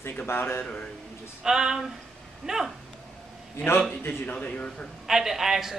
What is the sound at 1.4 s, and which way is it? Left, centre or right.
Speech, centre.